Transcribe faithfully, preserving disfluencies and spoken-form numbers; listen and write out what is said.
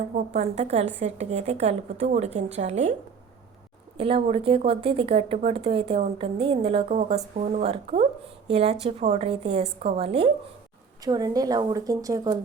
పప్పు అంతా కలిసేట్టుగా అయితే కలుపుతూ ఉడికించాలి. ఇలా ఉడికే కొద్దీ ఇది గట్టిపడుతూ అయితే ఉంటుంది. ఇందులోకి ఒక స్పూన్ వరకు ఇలాచీ పౌడర్ అయితే వేసుకోవాలి. చూడండి, ఇలా ఉడికించే కొద్దీ.